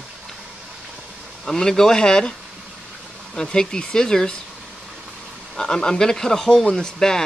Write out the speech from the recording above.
I'm going to go ahead and take these scissors. I'm going to cut a hole in this bag.